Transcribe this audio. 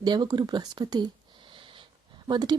దేవగురు బృహస్పతి మొదటి